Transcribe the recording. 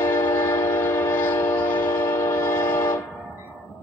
(no speech)